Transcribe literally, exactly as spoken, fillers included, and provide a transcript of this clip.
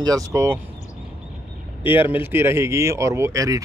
को एयर मिलती रहेगी और वो एरिट।